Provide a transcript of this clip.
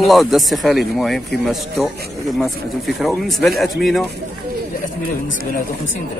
الله ودى السي خالد. المهم كما شفتوا كما سمعتوا الفكرة. وبالنسبة للاثمنه، الاثمنه بالنسبة لها 50 درهم.